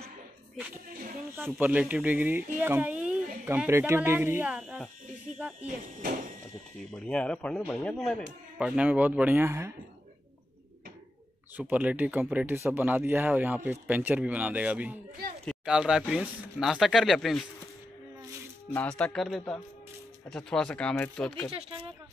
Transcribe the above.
Superlative degree, comparative degree. इसी का EST। अच्छा ठीक, बढ़िया है, पढ़ने तो बढ़िया तुम्हारे। पढ़ने में बहुत बढ़िया है। सुपरलेटिव कंपैरेटिव सब बना दिया है और यहाँ पे पंचर भी बना देगा अभी। निकाल रहा है प्रिंस। नाश्ता कर लिया प्रिंस? नाश्ता कर लेता। अच्छा थोड़ा सा काम है तो कर।